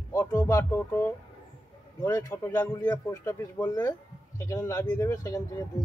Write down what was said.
Auto বা টোটো ধরে ছোটো জাগুলিয়া পোস্ট অফিস বললে সেখানে নামিয়ে দেবে, সেখান থেকে 2।